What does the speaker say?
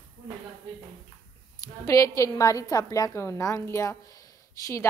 Prieteni, Marița pleacă în Anglia și da.